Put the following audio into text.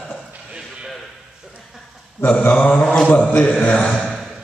No, I don't know about that now.